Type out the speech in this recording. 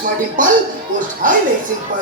डिम्पल गोष्ट आहे लई सिंपल.